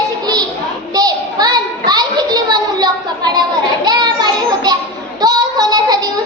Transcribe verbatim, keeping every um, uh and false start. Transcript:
शिकली, ते पण बाई शिकली म्हणून लोक कपाळावर अंड्या पाडीत होत्या. तो सोन्याचा दिवस.